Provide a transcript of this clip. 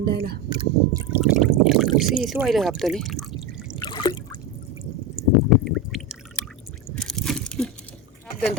ได้ละ สีสวยเลยครับตัวนี้ เดิน